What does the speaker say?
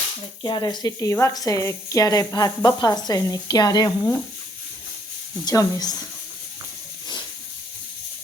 હવે ક્યારે સીટી વાગશે, ક્યારે ભાત બફાશે ને ક્યારે હું જમીશ.